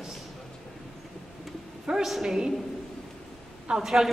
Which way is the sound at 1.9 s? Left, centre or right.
Centre.